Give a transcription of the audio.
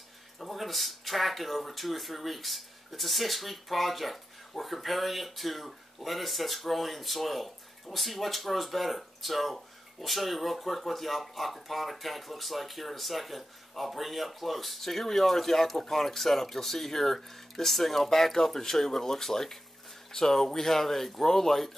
And we're going to track it over 2 or 3 weeks. It's a 6-week project. We're comparing it to lettuce that's growing in soil. And we'll see which grows better. So we'll show you real quick what the aquaponic tank looks like here in a second. I'll bring you up close. So here we are at the aquaponic setup. You'll see here this thing, I'll back up and show you what it looks like. So we have a grow light.